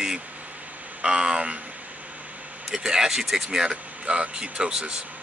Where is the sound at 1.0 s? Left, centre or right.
Right.